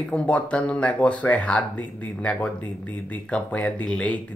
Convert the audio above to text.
Ficam botando um negócio errado de negócio de campanha de leite.